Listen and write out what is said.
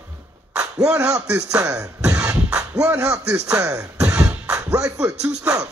One hop this time. One hop this time. Right foot, two stumps.